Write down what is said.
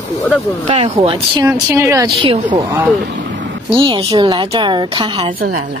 火的功能。败火，清热去火。对。你也是来这儿看孩子来了？